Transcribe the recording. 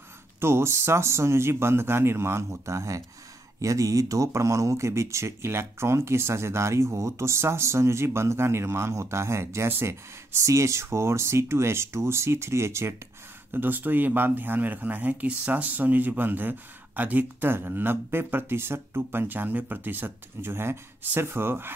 तो सहसंयोजी बंध का निर्माण होता है। यदि दो परमाणुओं के बीच इलेक्ट्रॉन की साझेदारी हो तो सहसंयोजी बंध का निर्माण होता है, जैसे CH4, C2H2, C3H8। तो दोस्तों ये बात ध्यान में रखना है कि सहसंयोजी बंध अधिकतर 90% टू 95% जो है सिर्फ।